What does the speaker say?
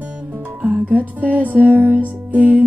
I got feathers in.